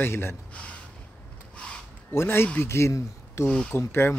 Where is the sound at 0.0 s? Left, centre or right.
Left.